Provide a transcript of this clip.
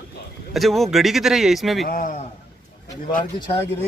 अच्छा, वो घड़ी की तरह ही है इसमें भी। हाँ, दीवार की छाया गिरेगी।